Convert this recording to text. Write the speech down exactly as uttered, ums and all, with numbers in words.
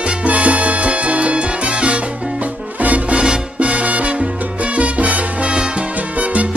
(no speech)